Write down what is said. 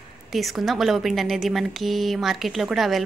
తీసుకుందాం. ఉలవపిండి అనేది మనకి మార్కెట్లో కూడా అవైలబుల్.